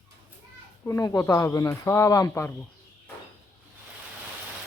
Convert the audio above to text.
কোনো কথা হবে না, সব আম পারবো।